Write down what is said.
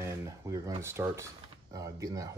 And we are going to start getting that.